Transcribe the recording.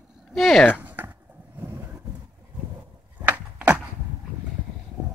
Yeah.